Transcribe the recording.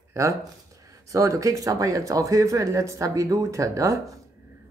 Ja? So, du kriegst aber jetzt auch Hilfe in letzter Minute, ne?